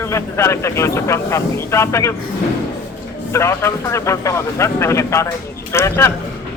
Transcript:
Message আরেকটা গিয়েছে confirm, এটা আপনাকে দেওয়ার সঙ্গে সঙ্গে বলতে হবে স্যার, এটা পাঠিয়ে দিয়েছি, পেয়েছেন?